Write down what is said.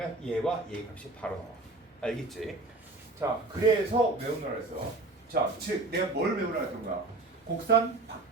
얘와 얘 값이 바로 나와. 알겠지? 자, 그래서 외우느라 했어. 자, 즉 내가 뭘 외우라 했던 거야? 곡선.